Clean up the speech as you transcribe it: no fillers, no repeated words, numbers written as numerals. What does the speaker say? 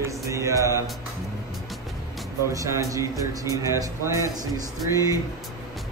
Here's the Bubba Shine G13 hash plant, C's3.